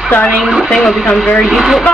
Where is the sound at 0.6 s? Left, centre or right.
Centre.